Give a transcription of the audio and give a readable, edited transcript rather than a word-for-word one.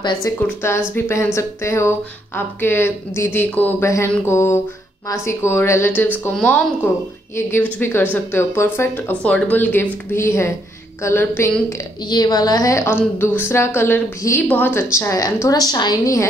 आप ऐसे कुर्ताज भी पहन सकते हो, आपके दीदी को, बहन को, मासी को, रिलेटिव्स को, मॉम को ये गिफ्ट भी कर सकते हो। Perfect affordable gift भी है। कलर पिंक ये वाला है और दूसरा कलर भी बहुत अच्छा है एंड थोड़ा शाइनी है।